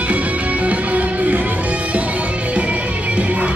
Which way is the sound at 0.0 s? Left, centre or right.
Right.